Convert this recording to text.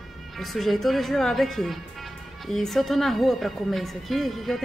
Eu sujei todo esse lado aqui. E se eu tô na rua pra comer isso aqui, o que que eu tenho?